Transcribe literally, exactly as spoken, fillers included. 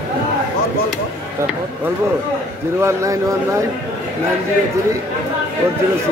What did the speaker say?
তারপর? বলবো zero one nine one nine nine zero three four zero.